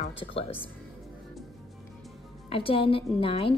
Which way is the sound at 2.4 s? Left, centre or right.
Centre.